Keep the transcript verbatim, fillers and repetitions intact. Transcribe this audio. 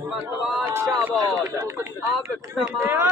शाबाश। अब।